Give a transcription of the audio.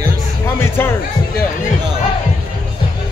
How many turns? Yeah.